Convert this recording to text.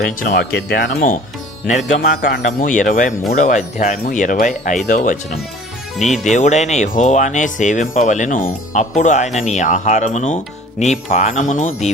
నిర్వహించిన వాక్య ధ్యానము నిర్గమకాండము 23వ అధ్యాయము 25వ వచనము. నీ దేవుడైన యెహోవానే సేవింపవలెను, అప్పుడు ఆయన నీ ఆహారమును నీ పానమును.